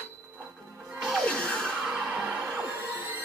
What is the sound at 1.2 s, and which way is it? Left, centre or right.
Music, centre.